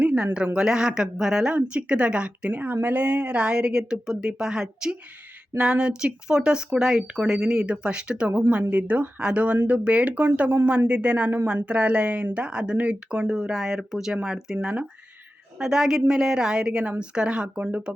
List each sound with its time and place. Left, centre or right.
0.0 s a sound: centre
0.5 s speech: centre
2.5 s speech: right
8.3 s speech: right